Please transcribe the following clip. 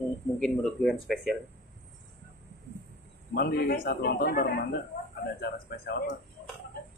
Mungkin menurut gue yang spesial. Kemarin di saat ulang tahun bareng Manda ada acara spesial apa?